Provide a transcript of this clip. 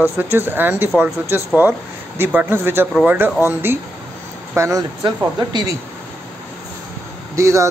Switches and the fault switches for the buttons which are provided on the panel itself of the TV. These are